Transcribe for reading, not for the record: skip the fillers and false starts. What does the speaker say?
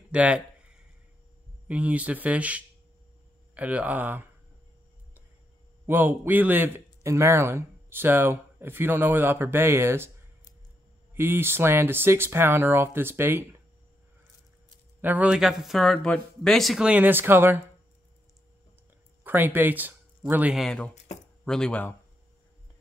That he used to fish at well, we live in Maryland, so if you don't know where the Upper Bay is, he slammed a 6-pounder off this bait. Never really got to throw it, but basically in this color, crankbaits really handle really well.